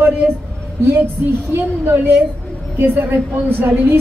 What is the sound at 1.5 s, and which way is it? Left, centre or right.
A woman's voice, right.